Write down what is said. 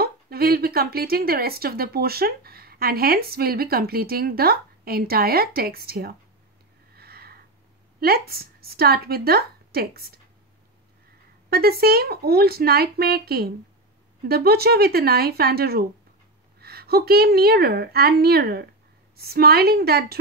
We'll be completing the rest of the portion and hence we'll be completing the entire text here. Let's start with the text. But the same old nightmare came, the butcher with a knife and a rope, who came nearer and nearer, smiling that